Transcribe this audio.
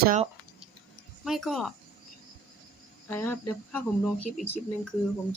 เช้า ไม่ก็อะไรนะครับเดี๋ยวถ้าผมลงคลิปอีกคลิปหนึ่งคือผม